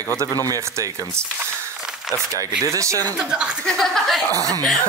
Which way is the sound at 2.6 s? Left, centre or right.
Right.